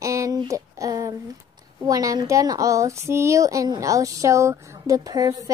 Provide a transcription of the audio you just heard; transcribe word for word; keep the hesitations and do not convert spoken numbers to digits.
And um, when I'm done, I'll see you and I'll show the perfect.